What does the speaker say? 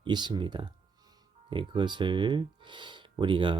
있습니다. 네, 그것을 우리가